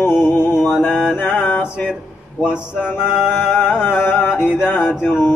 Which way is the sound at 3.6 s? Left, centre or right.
Left.